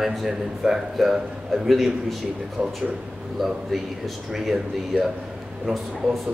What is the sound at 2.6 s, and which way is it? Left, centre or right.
Speech, right.